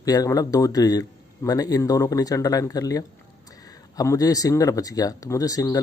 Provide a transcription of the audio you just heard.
Pair का मतलब दो डिजिट, मैंने इन दोनों के नीचे अंडरलाइन कर लिया। अब मुझे ये सिंगल बच गया, तो मुझे सिंगल।